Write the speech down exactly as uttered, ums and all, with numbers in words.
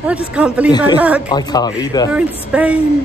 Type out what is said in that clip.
I just can't believe our luck. I can't either. We're in Spain.